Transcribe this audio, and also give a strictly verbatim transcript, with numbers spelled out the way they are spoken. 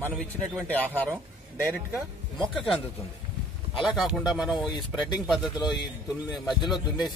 మనం ఇచ్చినటువంటి ఆహారం డైరెక్ట్గా మొక్కకి అందుతుంది. అలా కాకుండా మనం ఈ స్ప్రెడ్డింగ్ పద్ధతిలో ఈ దున్ని మధ్యలో దున్నేసి.